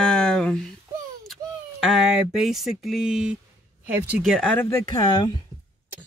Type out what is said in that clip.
I basically have to get out of the car.